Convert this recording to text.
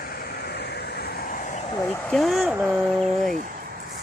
เหลืออีกเยอะเลย